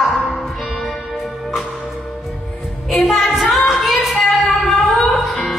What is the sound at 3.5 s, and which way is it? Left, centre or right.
Singing, centre.